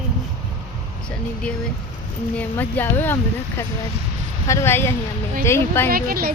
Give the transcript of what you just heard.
શનિદેવે ને મજા આવે આમ રખડવાની. ફરવા આવ્યા છીએ અમે જઈ પાણી.